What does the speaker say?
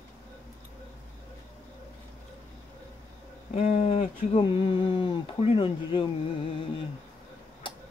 예, 지금 풀리는 지점이.